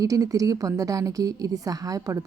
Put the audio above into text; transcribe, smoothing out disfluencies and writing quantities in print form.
నీటిని తిరిగి పొందడానికి ఇది సహాయపడుతుంది.